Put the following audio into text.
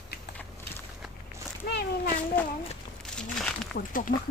แม่มีน้ำด้วยนะ ฝนตกเมื่อคืน